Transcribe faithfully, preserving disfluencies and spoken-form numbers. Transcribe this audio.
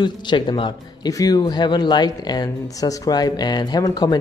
Check them out. If you haven't liked and subscribed and haven't commented.